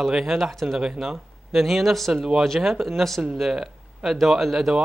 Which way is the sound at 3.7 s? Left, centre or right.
Centre.